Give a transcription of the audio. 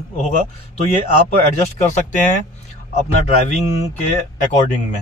होगा, तो ये आप एडजस्ट कर सकते हैं अपना ड्राइविंग के अकॉर्डिंग में।